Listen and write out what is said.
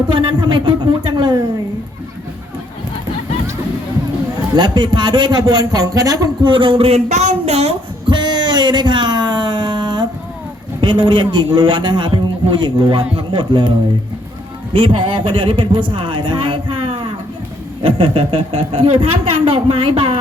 ตัวนั้นทำไมตุ๊ปุ๊จังเลย และปิดท้ายด้วยขบวนของคณะคุณครูโรงเรียนบ้านหนองโคยนะครับ เป็นโรงเรียนหญิงล้วนนะคะเป็นคุณครูหญิงล้วนทั้งหมดเลย มีผอคนเดียวที่เป็นผู้ชายนะใช่ ครับ ค่ะ อยู่ท่ามกลางดอกไม้บาน